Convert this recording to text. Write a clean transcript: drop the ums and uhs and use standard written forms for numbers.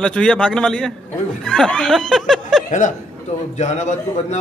चूहिया भागने वाली है। है ना, तो जहानाबाद को बदनाम।